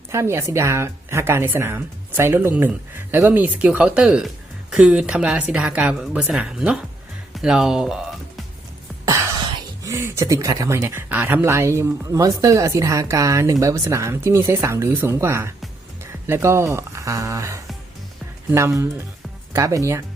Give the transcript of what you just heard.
ถ้ามีอาซิดาฮากาในสนามไซส์ลดลง 1 แล้วก็มี skill counter คือทำลายอาซิดาฮากาบนสนามเนาะ เรา จะติดขัดทำไมเนี่ยทำลาย monster อาซิดาฮากา1ใบบนสนามที่มีไซส์3หรือสูงกว่า แล้วก็ นำการ์ดใบนี้